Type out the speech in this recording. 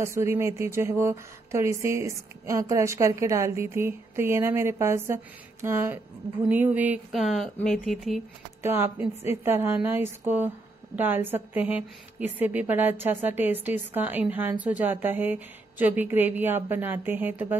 कसूरी मेथी जो है वो थोड़ी सी क्रश करके डाल दी थी। तो ये ना मेरे पास भुनी हुई मेथी थी, तो आप इस तरह ना इसको डाल सकते हैं। इससे भी बड़ा अच्छा सा टेस्ट इसका इन्हांस हो जाता है जो भी ग्रेवी आप बनाते हैं। तो बस।